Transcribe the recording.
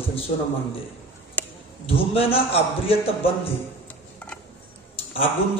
শোনো মন দিয়ে। ধূমেনা আব্রিয়ত বন্ধি, আগুন।